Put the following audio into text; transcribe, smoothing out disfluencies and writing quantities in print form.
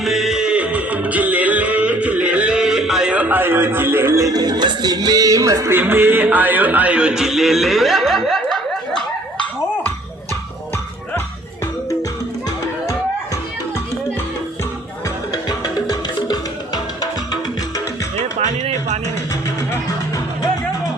जिलेले जिलेले आयो आयो जिलेले, मस्ती में मस्ती में आयो आयो जिलेले. ए, पाणी नाही, पाणी नाही.